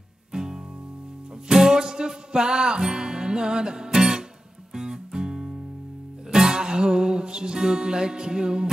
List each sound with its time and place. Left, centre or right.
0.3 s music: centre